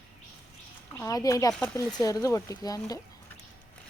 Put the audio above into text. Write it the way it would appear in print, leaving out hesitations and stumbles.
ആദ്യം അതിന്റെ അപ്പുറത്തുള്ള ചെറുത് പൊട്ടിക്കുക. എന്റെ.